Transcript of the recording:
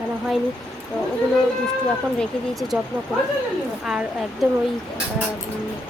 হয়নি। তো ওগুলো দুষ্টু এখন রেখে দিয়েছে যত্ন করে। আর একদম ওই।